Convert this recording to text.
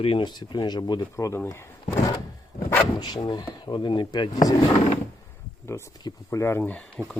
Аварійності, то він вже буде проданий. Машини 1,5 дизель, досить таки популярні.